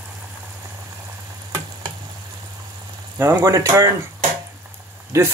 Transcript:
Now I'm going to turn this